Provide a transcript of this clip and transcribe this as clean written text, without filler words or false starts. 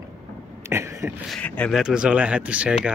And that was all I had to say, guys.